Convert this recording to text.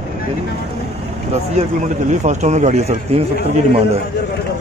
84,000 kilometre चली, first owner गाड़ी है सर। 370 की डिमांड है।